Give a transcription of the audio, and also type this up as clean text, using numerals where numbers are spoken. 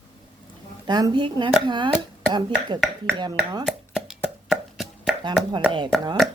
ตำพริกนะคะ ตำพริกกับกระเทียมเนาะ ตำพอแหลกเนาะ